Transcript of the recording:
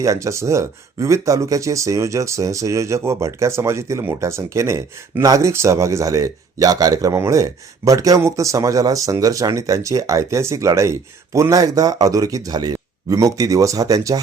यांच्यासह विविध तालुक्याचे संयोजक, सहसंयोजक व भटक्या समाजातील मोठ्या संख्येने नागरिक सहभागी झाले. या कार्यक्रमामुळे भटक्या विमुक्त समाजाला संघर्ष आणि त्यांची ऐतिहासिक लढाई पुन्हा एकदा अधोरेखित झाली. विमुक्ती दिवस हा त्यांच्या